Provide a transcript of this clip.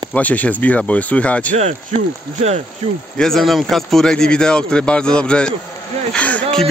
Właśnie się zbliża, bo jest słychać. Grzesiu, Grzesiu. Jest ze mną Kacper Ready Video, który bardzo dobrze.